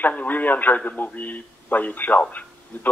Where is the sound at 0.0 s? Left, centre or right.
Left.